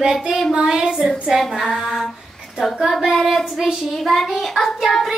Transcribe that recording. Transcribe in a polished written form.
Kvety moje srdce má, kto koberec vyšívaný odťal.